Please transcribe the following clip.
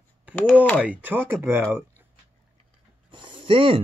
Boy, talk about thin.